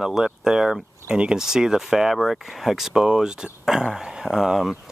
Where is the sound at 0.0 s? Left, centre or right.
Centre.